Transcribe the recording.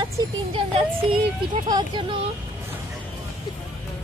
তিনজন যাচ্ছি পিঠা খাওয়ার জন্য।